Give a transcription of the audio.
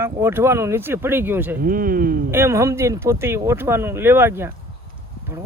ઓઠવાનું નીચે પડી ગયું છે એમ સમજીને પોતે ઓઠવાનું લેવા ગયા. પણ.